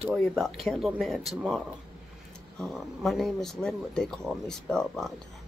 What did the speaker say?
Story about Candleman tomorrow. My name is Lynn, but they call me Spellbinder.